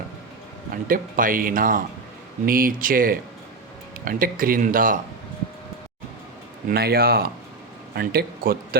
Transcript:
అంటే పైన, నీచే అంటే క్రింద, నయా అంటే కొత్త.